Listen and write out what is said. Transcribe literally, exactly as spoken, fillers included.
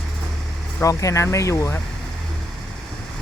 รองแค่นั้นไม่อยู่ครับ